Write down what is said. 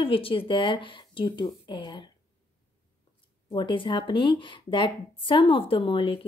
Which is there due to air. What is happening? That some of the molecules